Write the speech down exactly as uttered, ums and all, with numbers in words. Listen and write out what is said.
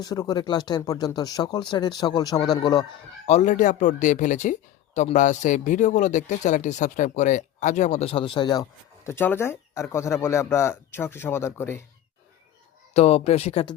শুরু করে class ten পর্যন্ত সকল শ্রেণীর সকল সমাধানগুলো অলরেডি আপলোড দিয়ে ফেলেছি। তোমরা সেই ভিডিওগুলো দেখতে চ্যানেলটি সাবস্ক্রাইব করে আজও আমাদের সদস্য হয়ে যাও। তো চলো যাই, আর কথাটা বলে আমরা ছকটি সমাধান করি। তো প্রিয় শিক্ষার্থী।